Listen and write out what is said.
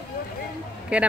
Que era.